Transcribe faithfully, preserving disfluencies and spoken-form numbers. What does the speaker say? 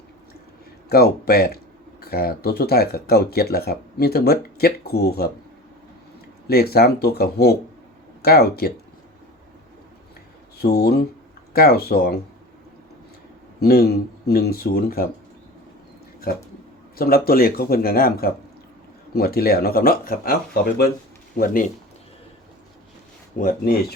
เก้าแปดครับตัวสุดท้ายก็เก้าเจ็ดแหละครับ มีทั้งหมดเจ็ดคู่ครับ เลขสามตัวกับหกเก้าเจ็ด ศูนย์เก้าสอง หนึ่งหนึ่งศูนย์ครับ ครับสำหรับตัวเลขของเพิ่นก็งามครับ งวดที่แล้วเนาะครับเนาะครับ เอาเข้าไปเบิ่งงวดนี้ งวดนี้